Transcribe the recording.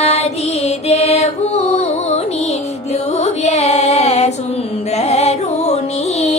దేవుని దివ్య సుందరుని.